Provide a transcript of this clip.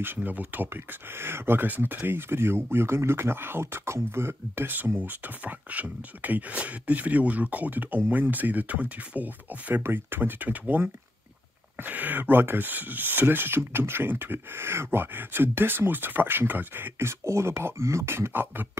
Level topics. Right guys, in today's video we are going to be looking at how to convert decimals to fractions. Okay, this video was recorded on Wednesday the 24th of February 2021. Right guys, so let's just jump straight into it. Right, so decimals to fraction, guys, is all about looking at the